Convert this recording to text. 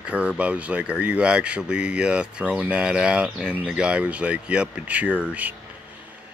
Curb. I was like, are you actually throwing that out? And the guy was like, yep, it's yours.